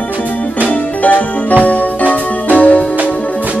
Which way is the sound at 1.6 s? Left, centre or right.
Left.